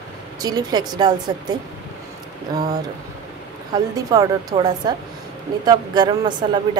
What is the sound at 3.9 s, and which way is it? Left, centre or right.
Speech, centre.